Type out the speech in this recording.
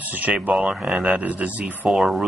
This is Jay Baller, and that is the Z4